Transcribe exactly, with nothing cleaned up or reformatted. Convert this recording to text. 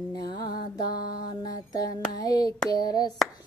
कन्यादान तनय केरस।